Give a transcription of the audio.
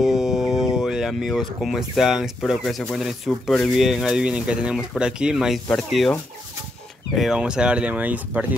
Hola amigos, ¿cómo están? Espero que se encuentren súper bien. Adivinen qué tenemos por aquí, maíz partido. Vamos a darle maíz partido.